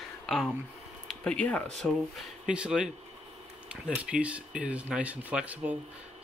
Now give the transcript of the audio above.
But yeah, so basically this piece is nice and flexible.